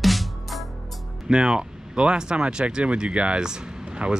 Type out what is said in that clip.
Now, the last time I checked in with you guys, I was